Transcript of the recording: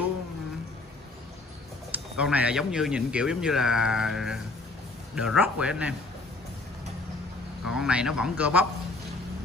Con này là giống như nhìn kiểu giống như là The Rock vậy anh em. Còn con này nó vẫn cơ bắp.